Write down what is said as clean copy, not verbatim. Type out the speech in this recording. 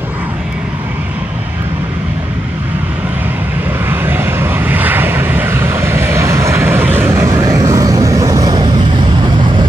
(no speech)